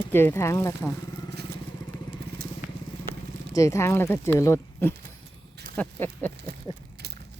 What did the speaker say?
เจอทางแล้วค่ะ เจอทางแล้วก็เจอรถ